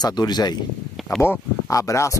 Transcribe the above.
Caçadores aí, tá bom? Abraço.